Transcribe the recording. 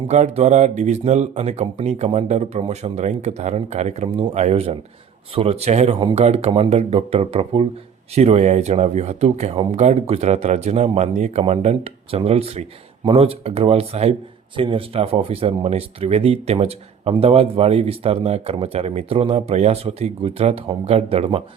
Home guard દ્વારા divisional અને company commander promotion rank ધારણ કાર્યક્રમનું આયોજન. સુરત શહેર home guard commander doctor Praful શિરોયાએ જણાવ્યું હતું કે હોમગાર્ડ ગુજરાત રાજ્યના માનનીય કમાન્ડન્ટ જનરલ શ્રી મનોજ અગ્રવાલ સાહેબ, senior staff officer Manish Trivedi તેમજ અમદાવાદ વાડી વિસ્તારના કર્મચારી મિત્રોના પ્રયાસોથી ગુજરાત હોમગાર્ડ દળમાં.